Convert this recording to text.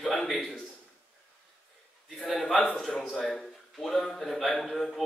Du anbetest. Sie kann deine Wahnvorstellung sein oder deine bleibende.